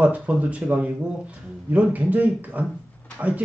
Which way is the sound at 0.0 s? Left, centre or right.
Centre.